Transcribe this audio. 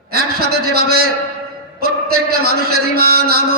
একসাথে যেভাবে প্রত্যেকটা মানুষের ঈমান, আমল।